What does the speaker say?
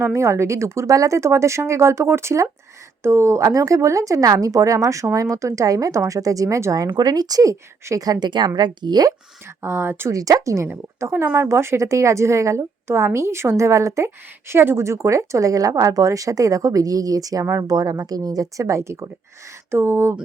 আমি অলরেডি দুপুরবেলাতে তোমাদের সঙ্গে গল্প করছিলাম। তো আমি ওকে বললাম যে না, আমি পরে আমার সময় মতন টাইমে তোমার সাথে জিমে জয়েন করে নিচ্ছি, সেখান থেকে আমরা গিয়ে চুড়িটা কিনে নেব। তখন আমার বর সেটাতেই রাজি হয়ে গেল। তো আমি সন্ধেবেলাতে সাজুগুজু করে চলে গেলাম, আর বরের সাথে দেখো বেরিয়ে গিয়েছি। আমার বর আমাকে নিয়ে যাচ্ছে বাইকে করে। তো।